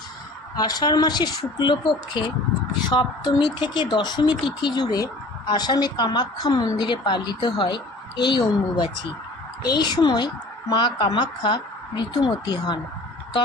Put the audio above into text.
আষাঢ় মাসের শুক্লপক্ষে সপ্তমী থেকে দশমী তিথি জুড়ে আসামে কামাখ্যা মন্দিরে পালিত হয় এই অম্বুবাচী। এই সময় মা কামাখ্যা ঋতুমতী হন।